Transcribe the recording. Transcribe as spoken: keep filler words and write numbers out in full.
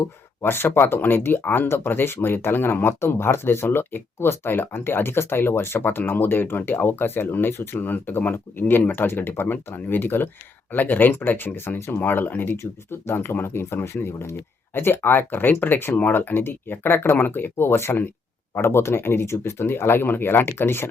వర్షపాతం అనేది ఆంధ్రప్రదేశ్ మరియు తెలంగాణ మొత్తం భారతదేశంలో ఎక్కువ స్థాయిలో, అంటే అధిక స్థాయిలో వర్షపాతం నమోదయ్యేటువంటి అవకాశాలు ఉన్నాయి, సూచనలు ఉన్నట్టుగా మనకు Indian meteorological department తన నివేదికలు, అలాగే రెయిన్ ప్రొడక్షన్కి సంబంధించిన మోడల్ అనేది చూపిస్తూ దాంట్లో మనకు ఇన్ఫర్మేషన్ ఇవ్వడం జరిగింది. అయితే ఆ యొక్క rain prediction model అనేది ఎక్కడెక్కడ మనకు ఎక్కువ వర్షాలని పడబోతున్నాయి అనేది చూపిస్తుంది. అలాగే మనకు ఎలాంటి కండిషన్.